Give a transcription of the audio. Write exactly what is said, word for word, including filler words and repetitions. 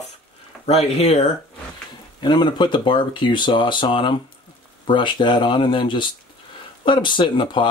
Right here, and I'm gonna put the barbecue sauce on them, brush that on, and then just let them sit in the pot.